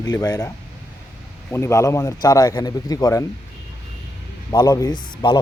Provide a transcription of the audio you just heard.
ভাইরা, উনি ভালো মানের চারা এখানে বিক্রি করেন, ভালো বীজ, ভালো।